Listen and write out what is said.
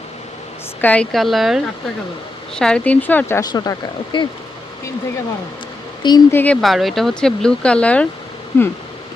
Sky colour. চারটা colour. 350 আর 400 টাকা। ওকে। 3 থেকে 12। 3 থেকে 12। এটা হচ্ছে ব্লু কালার।